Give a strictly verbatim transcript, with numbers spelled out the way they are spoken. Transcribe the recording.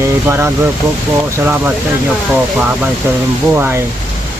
Maraming po po salamat sa inyo po. Pahaba ito ng buhay.